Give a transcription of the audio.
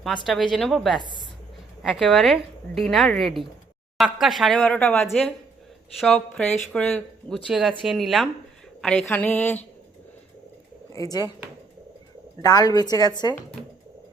মাছটা ভেজে নেবো, ব্যাস একেবারে ডিনার রেডি। পাক্কা 12:30 বাজে, সব ফ্রেশ করে গুছিয়ে গাছিয়ে নিলাম। আর এখানে এই যে ডাল বেঁচে গেছে।